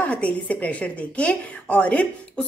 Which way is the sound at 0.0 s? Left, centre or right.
Left.